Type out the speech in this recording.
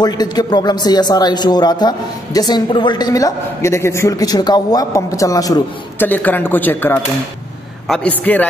Voltage के problem से यह सारा इशू हो रहा था। जैसे इनपुट वोल्टेज मिला, ये देखिए फ्यूल की छिड़काव हुआ, पंप चलना शुरू। चलिए करंट को चेक कराते हैं। अब इसके।